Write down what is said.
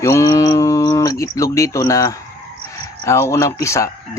Yung nag-itlog dito na unang pisa.